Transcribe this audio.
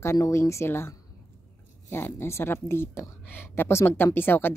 Canoeing sila. Yan, ang sarap dito. Tapos magtampisaw ka.